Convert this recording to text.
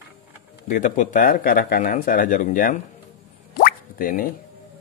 Kita putar ke arah kanan searah jarum jam seperti ini.